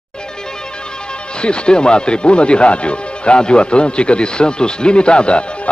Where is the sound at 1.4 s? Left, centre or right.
Left.